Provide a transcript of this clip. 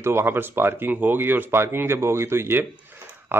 तो वहाँ पर स्पार्किंग होगी और स्पार्किंग जब होगी तो ये।